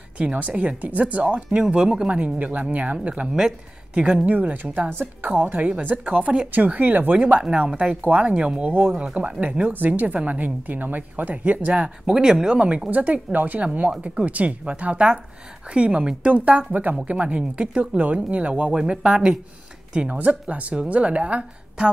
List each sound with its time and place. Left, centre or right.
0.2 s speech: right
1.6 s speech: centre
3.0 s speech: right
4.3 s speech: right
7.3 s speech: centre
12.1 s speech: centre
12.9 s speech: right
18.5 s speech: centre